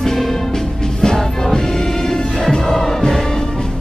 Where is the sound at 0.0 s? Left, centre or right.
Centre.